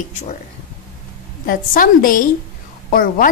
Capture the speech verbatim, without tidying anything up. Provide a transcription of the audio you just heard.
Picture. That someday or one.